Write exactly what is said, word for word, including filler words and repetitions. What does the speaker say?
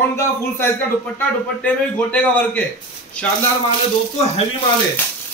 का full size का दुपट्टा, दुपट्टे में गोटे का वर्क है। शानदार माल है दोस्तों, हैवी माल है।